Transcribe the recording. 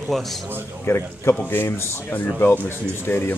Plus. Got a couple games under your belt in this new stadium.